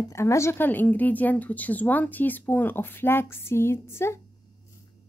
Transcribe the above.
A magical ingredient, which is 1 teaspoon of flax seeds.